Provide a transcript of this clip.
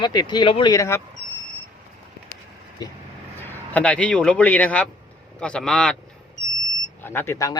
มาติดที่ลพบุรีนะครับ ท่านใดที่อยู่ลพบุรีนะครับ ก็สามารถ นัดติดตั้งได้.